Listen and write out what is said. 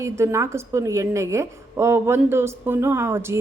ಇದು 4 ಸ್ಪೂನ್ ಎಣ್ಣೆಗೆ 1 ಸ್ಪೂನು.